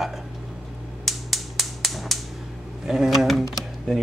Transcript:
And then you